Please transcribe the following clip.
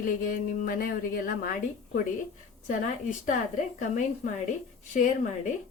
ನಿಮ್ಮ ಮನೆಯವರಿಗೆಲ್ಲ ಮಾಡಿ ಕೊಡಿ. ಚೆನ್ನಾಗಿ ಇಷ್ಟ ಆದರೆ ಕಮೆಂಟ್ ಮಾಡಿ, ಶೇರ್ ಮಾಡಿ.